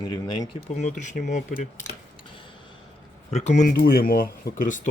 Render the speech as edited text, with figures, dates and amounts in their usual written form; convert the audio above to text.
Рівненький по внутрішньому опорі. Рекомендуємо використовувати.